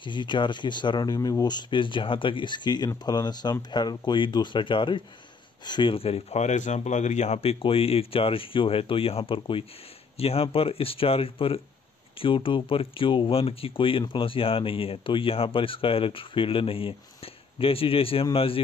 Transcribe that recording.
किसी चार्ज के सराउंडिंग में वो स्पेस जहाँ तक इसकी इन्फ्लुएंस हम कोई दूसरा चार्ज फील करे। फॉर एग्जांपल अगर यहाँ पे कोई एक चार्ज Q है तो यहाँ पर इस चार्ज पर Q2 पर Q1 की कोई इन्फ्लुएंस यहाँ नहीं है, तो यहाँ पर इसका इलेक्ट्रिक फील्ड नहीं है। जैसे जैसे हम नज़दीक।